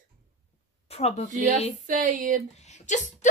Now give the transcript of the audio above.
Probably. Just saying. Just.